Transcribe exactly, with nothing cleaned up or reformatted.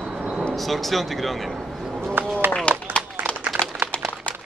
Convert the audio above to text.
Սարգսյան Տիգրանին։